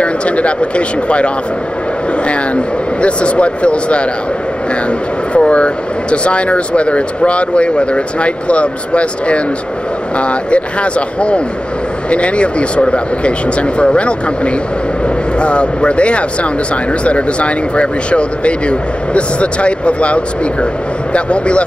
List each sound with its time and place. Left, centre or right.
0.0 s speech: left
5.3 s speech: left